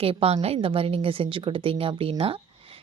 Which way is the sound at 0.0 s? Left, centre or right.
Right.